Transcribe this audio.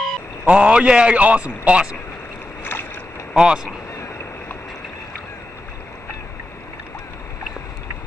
Oh yeah, awesome, awesome, awesome.